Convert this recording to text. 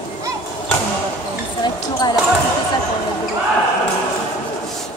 C'est vrai que Flora, elle a pas fait ça quand elle a.